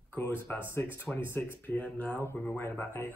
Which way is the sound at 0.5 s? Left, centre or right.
Left.